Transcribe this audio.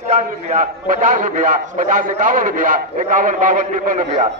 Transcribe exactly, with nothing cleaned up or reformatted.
पचास रुपया, पचास रुपया, पचास इक्यावन रुपया, इक्यावन बावन तिरपन रुपया।